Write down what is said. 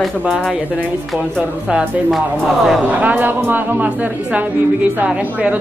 Sa bahay, ito na yung sponsor sa atin, mga kamaster. Akala ko, mga kamaster, isang ibibigay sa akin, pero